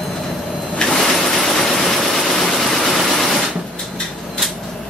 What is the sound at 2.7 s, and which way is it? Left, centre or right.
Vehicle, centre.